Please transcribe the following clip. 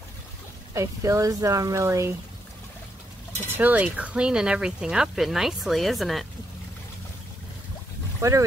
I feel as though it's really cleaning everything up nicely, isn't it? What are